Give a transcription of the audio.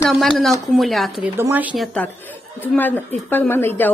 У мене на акумуляторі, домашня так. І тепер в мене йде.